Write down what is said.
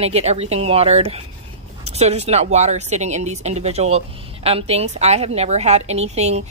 Get everything watered so there's not water sitting in these individual things. I have never had anything.